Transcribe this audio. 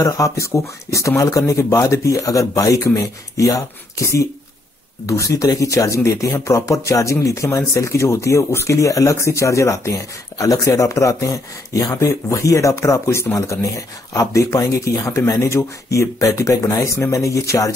आप इसको इस्तेमाल करने के बाद भी अगर बाइक में या किसी दूसरी तरह की चार्जिंग देते हैं, proper charging lithium ion cell की जो होती है उसके लिए अलग से चार्जर आते हैं, अलग से अडॉप्टर आते हैं। यहाँ पे वही अडॉप्टर आपको इस्तेमाल करने हैं। आप देख पाएंगे कि यहाँ पे मैंने जो ये बैटरी पैक बनाया इसमें मैंने ये चार्जर